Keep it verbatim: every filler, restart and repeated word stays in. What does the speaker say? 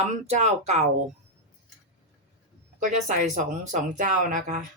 ำเจ้าเก่า ก็จะใส่สองสองเจ้านะคะ